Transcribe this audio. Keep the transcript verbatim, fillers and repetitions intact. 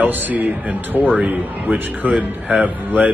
Kelsey and Tori, which could have led.